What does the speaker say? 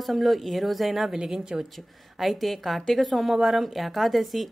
మాసంలో ఏ రోజైనా వెలిగించవచ్చు. అయితే కార్తీక సోమవారం ఏకాదశి.